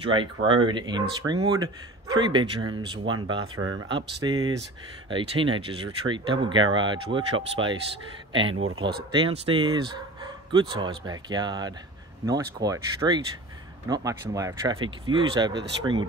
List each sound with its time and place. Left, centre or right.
0.0 s speech: centre
3.5 s speech: right
3.9 s speech: centre
8.5 s speech: right
9.1 s speech: centre